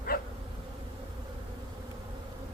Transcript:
(no speech)